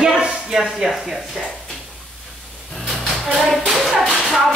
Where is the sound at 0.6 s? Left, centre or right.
Centre.